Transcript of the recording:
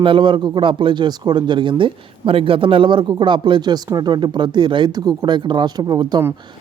నెల వరకు కూడా అప్లై చేసుకోవడం జరిగింది. మరి గత నెల వరకు కూడా అప్లై చేసుకున్నటువంటి ప్రతి రైతుకు కూడా ఇక్కడ రాష్ట్ర ప్రభుత్వం